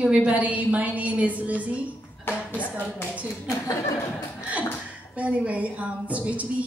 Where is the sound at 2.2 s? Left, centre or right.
Left.